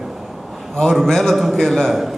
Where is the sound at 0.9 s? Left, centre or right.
Centre.